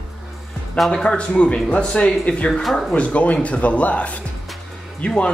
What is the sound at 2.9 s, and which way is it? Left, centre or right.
Speech, left.